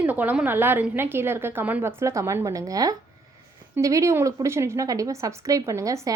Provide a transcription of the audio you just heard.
இந்த குழம்பு நல்லா இருந்துச்சுன்னா கீழே இருக்க கமெண்ட் பாக்ஸில் கமெண்ட் பண்ணுங்கள். இந்த வீடியோ உங்களுக்கு பிடிச்சிருந்துச்சுன்னா கண்டிப்பாக சப்ஸ்கிரைப் பண்ணுங்கள்.